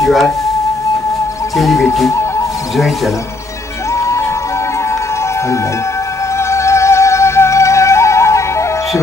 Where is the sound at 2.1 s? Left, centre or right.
Left.